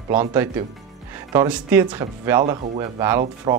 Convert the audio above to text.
Plantyd toe. Daar is steeds geweldige hoë wêreldvraag.